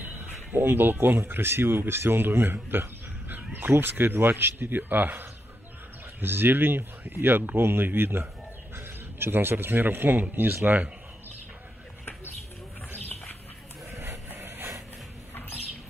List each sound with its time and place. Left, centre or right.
0.0 s speech: right
13.9 s vehicle: right